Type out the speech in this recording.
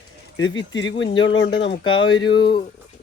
ഇതിപ്പോൾ ഇത്തിരി കുഞ്ഞുള്ളതുകൊണ്ട് നമുക്ക് ആ ഒരു